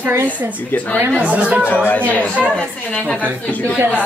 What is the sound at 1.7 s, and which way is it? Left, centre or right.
Speech, left.